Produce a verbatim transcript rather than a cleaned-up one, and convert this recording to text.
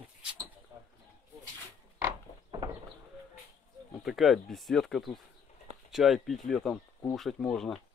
Вот такая беседка тут. Чай пить летом, кушать можно.